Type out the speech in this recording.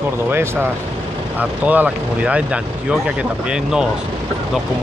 Cordobesa, a todas las comunidades de Antioquia que también nos